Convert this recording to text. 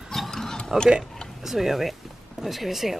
Okej, så gör vi. Nu ska vi se.